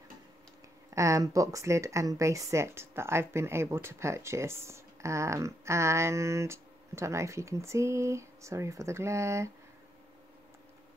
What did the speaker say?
Box lid and base set that I've been able to purchase. And I don't know if you can see, sorry for the glare.